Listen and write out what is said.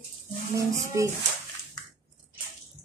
Means big.